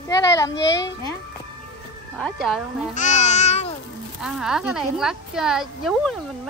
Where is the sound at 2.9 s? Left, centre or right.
Left.